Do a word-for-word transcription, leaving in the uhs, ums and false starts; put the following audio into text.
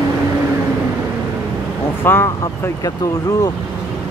Enfin, après quatorze jours,